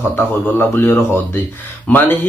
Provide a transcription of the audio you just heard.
hotá hoibolla buliyóre hoódde. Mani